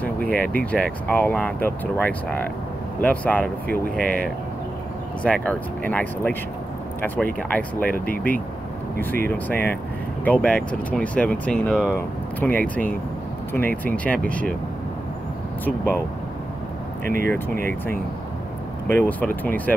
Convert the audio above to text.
We had Djax all lined up to the right side. Left side of the field, we had Zach Ertz in isolation. That's where he can isolate a DB. You see what I'm saying? Go back to the 2018 championship, Super Bowl in the year 2018. But it was for the 2017.